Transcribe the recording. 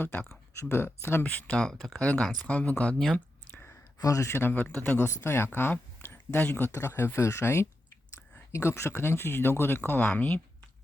Tak, żeby zrobić to tak elegancko, wygodnie, włożyć rower do tego stojaka, dać go trochę wyżej i go przekręcić do góry kołami.